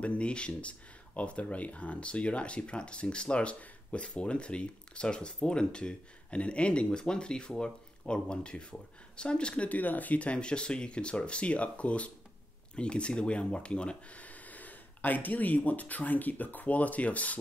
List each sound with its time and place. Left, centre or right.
0.0 s speech: left
9.7 s speech: left